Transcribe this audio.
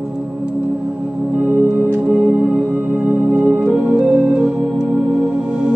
(no speech)